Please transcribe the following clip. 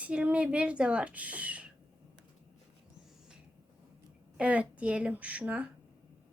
21 de var. Evet diyelim şuna.